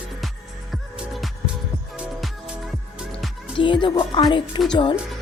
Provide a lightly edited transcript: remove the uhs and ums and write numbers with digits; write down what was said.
দিয়ে দেবো আর একটু জল।